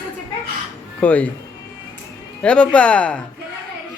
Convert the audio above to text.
কই এ বাবা?